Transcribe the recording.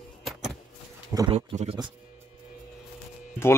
Pour